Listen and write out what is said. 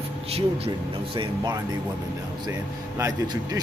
Children, you know what I'm saying, modern day women, you know what I'm saying, like the traditional.